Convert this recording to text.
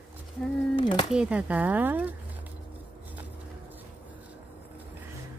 여기에다가.